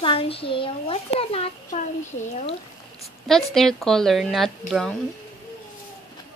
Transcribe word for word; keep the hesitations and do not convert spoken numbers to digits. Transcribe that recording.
Brown hair. What's the not brown hair? That's their color, not brown.